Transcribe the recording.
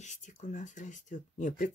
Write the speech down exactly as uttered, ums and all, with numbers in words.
Листик у нас растет. Не, прикольно.